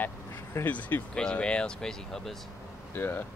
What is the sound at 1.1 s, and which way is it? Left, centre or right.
Speech, centre.